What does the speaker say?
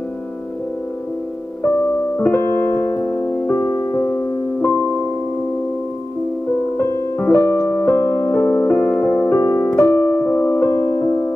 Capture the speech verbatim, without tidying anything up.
(no speech)